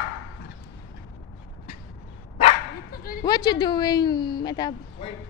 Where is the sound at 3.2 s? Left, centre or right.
Centre.